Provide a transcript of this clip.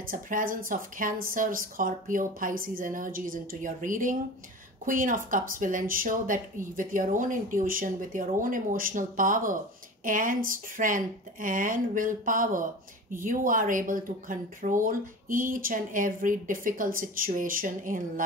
It's a presence of Cancer, Scorpio, Pisces energies into your reading. Queen of Cups will ensure that with your own intuition, with your own emotional power and strength and willpower, you are able to control each and every difficult situation in life.